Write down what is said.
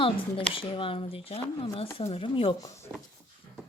Altında bir şey var mı diyeceğim ama sanırım yok.